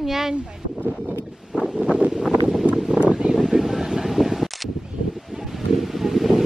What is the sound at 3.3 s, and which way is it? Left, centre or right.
Vehicle, centre.